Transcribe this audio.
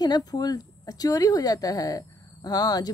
है ना, फूल चोरी हो जाता है। हाँ, जो।